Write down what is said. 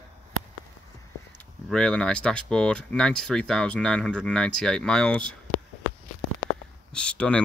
Really nice dashboard, 93,998 miles. Stunning.